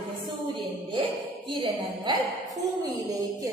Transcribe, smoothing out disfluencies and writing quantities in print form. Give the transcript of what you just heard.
സൂര്യന്റെ കിരണങ്ങൾ ഭൂമിയിലേക്ക്.